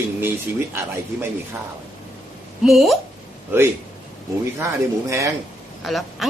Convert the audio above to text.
สิ่งมีชีวิตอะไรที่ไม่มีค่า หมู เฮ้ย หมูมีค่าดิหมูแพง เอาเหรอ